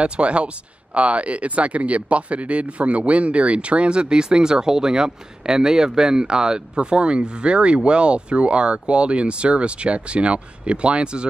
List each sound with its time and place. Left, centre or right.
0.0 s speech: right